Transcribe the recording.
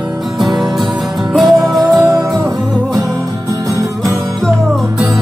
(no speech)